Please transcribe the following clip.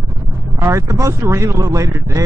All right, it's supposed to rain a little later today.